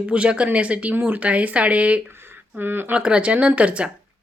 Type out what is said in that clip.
पूजा करण्यासाठी मुहूर्त आहे 11:30च्या नंतरचा.